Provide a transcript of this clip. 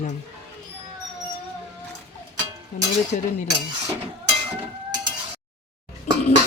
নেড়ে চেড়ে নিলাম।